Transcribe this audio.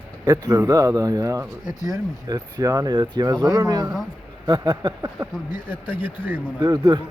Et ver de adam ya. Et yer mi ki? Et yani et yemez olur mu ya? Alayım oradan. Dur bir et de getireyim ona. Dur dur.